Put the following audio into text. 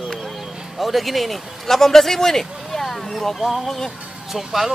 Oh, udah gini ini. 18.000 ini? Iya. Murah banget ya. Sumpah lu.